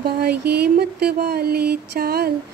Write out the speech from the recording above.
ये मत वाली चाल।